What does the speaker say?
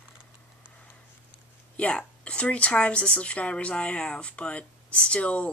Yeah, 3 times the subscribers I have, but still